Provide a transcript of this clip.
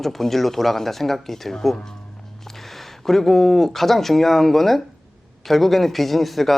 좀 본질로 돌아간다 생각이 들고, 그리고 가장 중요한 거는 결국에는 비즈니스가